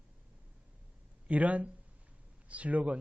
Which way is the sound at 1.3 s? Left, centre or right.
Right.